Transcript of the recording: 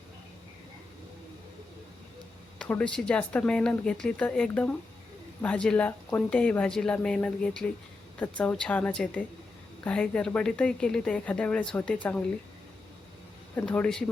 थोडीशी जास्त मेहनत घेतली तर एकदम भाजीला, कोणत्याही भाजीला मेहनत घेतली तर चव छानच येते. काही गडबडीतही केली तर एखाद्या वेळेस होते चांगली, पण थोडीशी.